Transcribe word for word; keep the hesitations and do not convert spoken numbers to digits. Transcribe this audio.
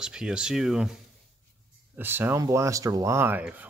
P S U, a Sound Blaster Live.